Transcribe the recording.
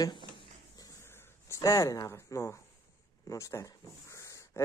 Cztery nawet, no. No cztery. No.